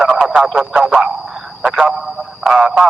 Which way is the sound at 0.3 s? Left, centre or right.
Centre.